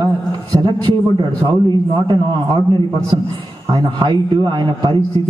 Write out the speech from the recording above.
Select చేయబడ్డాడు. Saul is not an ordinary person. ఆయన height, ఆయన పరిస్థితి.